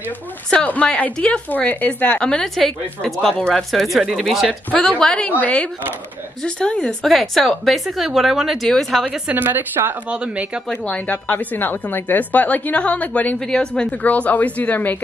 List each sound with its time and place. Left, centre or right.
0.7 s a woman's voice: left
1.5 s a woman's voice: left
2.4 s a woman's voice: centre
3.8 s a woman's voice: centre
4.6 s a woman's voice: left
7.1 s a woman's voice: centre
8.6 s speech: centre
9.3 s speech: right
10.0 s speech: right
10.9 s a woman's voice: left
13.4 s a woman's voice: centre; by 15.0 s left